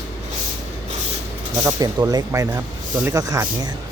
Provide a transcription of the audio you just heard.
แล้วก็เปลี่ยนตัวเล็กไปนะครับ ตัวเล็กก็ขาดเงี้ย